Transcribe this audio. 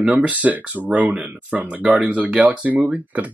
Number 6, Ronan from the Guardians of the Galaxy movie. Got the